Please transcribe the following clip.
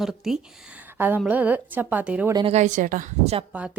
നിർത്തി. അത് നമ്മൾ അത് ചപ്പാത്തിയുടെ കൂടെയാണ് കഴിച്ചേട്ടാ. ചപ്പാത്തി.